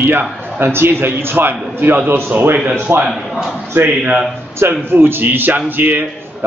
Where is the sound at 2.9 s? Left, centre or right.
Right.